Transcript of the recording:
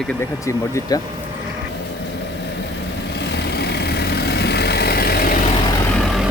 দেখাচ্ছি মসজিদটা।